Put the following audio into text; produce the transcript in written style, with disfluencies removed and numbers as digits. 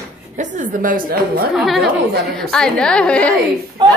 This is the most unlucky doubles I've ever seen in my life.